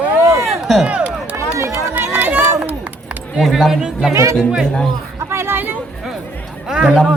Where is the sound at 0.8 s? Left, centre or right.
Right.